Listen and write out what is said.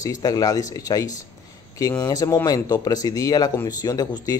Gladys Echaiz, quien en ese momento presidía la Comisión de Justicia.